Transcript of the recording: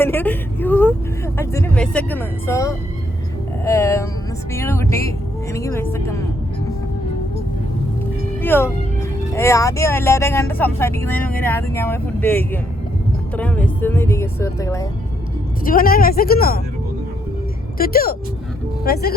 അയ്യോ, അച്ഛന് വിശക്കുന്നു. സോ സ്പീഡ് കൂട്ടി. എനിക്ക് വിശക്കുന്നു. അയ്യോ, ആദ്യം എല്ലാവരെയും കണ്ട് സംസാരിക്കുന്നതിന് മുന്നേ ആദ്യം ഞാൻ പോയി ഫുഡ് കഴിക്കും. അത്രയും വിശന്നിരിക്കും സുഹൃത്തുക്കളെ. ചുറ്റുമോനെ വിശക്കുന്നോ? ചുറ്റു വിശക്കുന്നു.